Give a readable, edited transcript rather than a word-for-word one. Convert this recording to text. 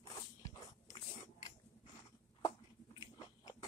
(no speech)